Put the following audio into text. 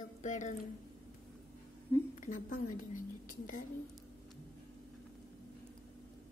Parent. Kenapa nggak dilanjutin tadi?